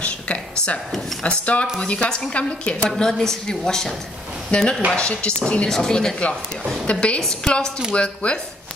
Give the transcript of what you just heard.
Okay, so I start with, you guys can come look here. But not necessarily wash it. No, not wash it, just clean it off with a cloth. Yeah. The best cloth to work with.